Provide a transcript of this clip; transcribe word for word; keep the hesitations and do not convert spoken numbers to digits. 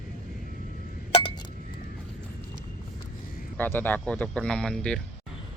आता दाखवतो पूर्ण मंदिर.